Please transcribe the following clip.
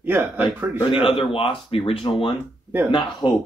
Yeah, I'm pretty sure. Or the other Wasp, the original one. Yeah. Not Hope.